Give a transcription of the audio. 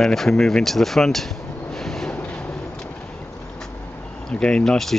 And if we move into the front, again nicely